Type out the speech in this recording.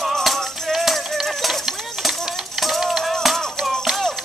I can't win the thing. Oh, how I walk.